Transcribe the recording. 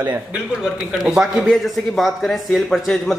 हैं। बिल्कुल working condition. और बाकी भैया जैसे कि बात करें सेल परचेज, मतलब।